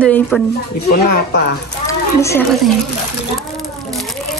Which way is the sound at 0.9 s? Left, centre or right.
Left.